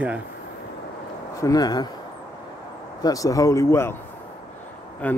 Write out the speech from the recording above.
Yeah, for now, that's the holy well. And